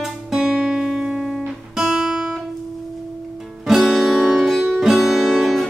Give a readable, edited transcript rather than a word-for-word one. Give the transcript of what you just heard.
(no speech)